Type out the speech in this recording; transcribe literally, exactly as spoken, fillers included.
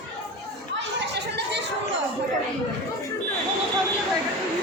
স্টেশনটা যে সুন্দর।